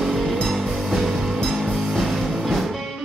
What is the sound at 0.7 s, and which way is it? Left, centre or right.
Music, centre.